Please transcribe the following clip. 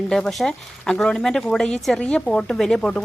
പക്ഷേ അഗ്ലോണിമേന്റെ കൂടെ ഈ ചെറിയ പോട്ടും വലിയ പോട്ടും.